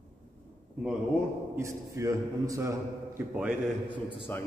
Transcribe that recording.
Moreau ist für unser Gebäude sozusagen.